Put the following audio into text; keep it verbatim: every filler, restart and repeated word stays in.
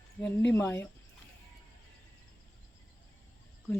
ఇవన్నీ మాయం.